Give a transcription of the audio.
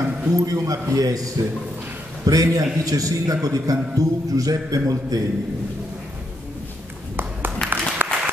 Canturium APS. Premia il vice sindaco di Cantù Giuseppe Molteni.